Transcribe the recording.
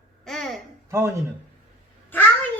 응. 다원이는? 다원이.